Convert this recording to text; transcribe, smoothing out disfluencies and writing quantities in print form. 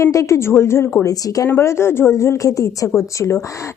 চিকেনটা একটু ঝোল ঝোল করেছি, কেন বলো তো, ঝোল ঝোল খেতে ইচ্ছা করছিলো।